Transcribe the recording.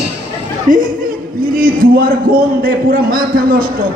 এই যে বিড়ি ধোয়ার গন্ধে পুরা মাথা নষ্ট।